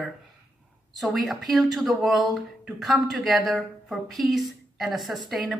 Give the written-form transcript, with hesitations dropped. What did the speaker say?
So we appeal to the world to come together for peace and a sustainable.